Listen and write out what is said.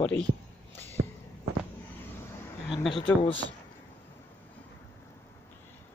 Body and metal doors.